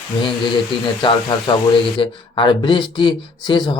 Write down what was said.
ভেঙে গেছে, টিনের চাল ঠাল সব উড়ে গেছে। আর বৃষ্টি শেষ।